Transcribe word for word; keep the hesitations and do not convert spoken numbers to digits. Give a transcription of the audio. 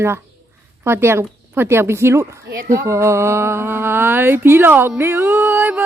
เหรอ พอเตียงพอเตียงไปขี้รุด เฮ็ด โอ้ยผีหลอกนี่เอ้ย